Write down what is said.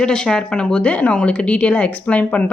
Share பண்ணும்போது நான் உங்களுக்கு டீட்டெயிலாக எக்ஸ்பிளைன் பண்ணுறேன்.